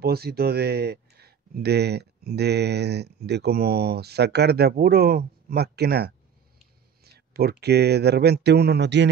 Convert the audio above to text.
Propósito de como sacar de apuro más que nada, porque de repente uno no tiene.